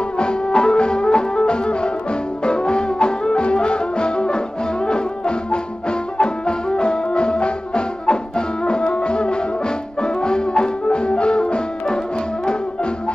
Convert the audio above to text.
(no speech)